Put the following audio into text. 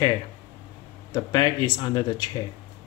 Chair. The bag is under the chair.